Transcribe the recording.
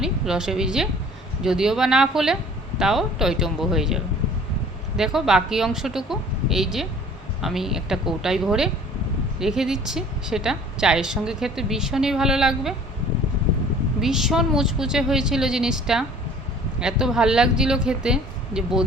রসে ভিজে যদিও বা না ফোলে তাও টইটম্বুর হয়ে যাবে। দেখো বাকি অংশটুকু এই যে আমি একটা কৌটায় ভরে রেখে দিচ্ছি, সেটা চায়ের সঙ্গে খেতে ভীষণই ভালো লাগবে। ভীষণ মুচমুচে হয়েছিল জিনিসটা, এত ভাল লাগছিল খেতে যে।